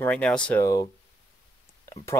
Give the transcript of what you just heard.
Right now, so I'm probably